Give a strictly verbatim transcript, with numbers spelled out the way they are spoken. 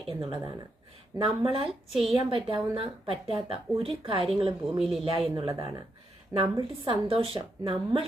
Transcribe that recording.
എന്നുള്ളതാണ്. നമ്മളാൽ ചെയ്യാൻ പറ്റാവുന്ന പറ്റാത്ത ഒരു കാര്യങ്ങളും ഭൂമിയിലില്ല എന്നുള്ളതാണ്. നമ്മളുടെ സന്തോഷം നമ്മൾ.